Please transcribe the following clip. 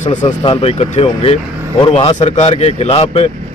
संस्थान पर इकट्ठे होंगे और वहां सरकार के खिलाफ।